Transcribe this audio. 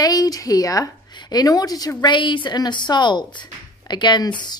Stayed here in order to raise an assault against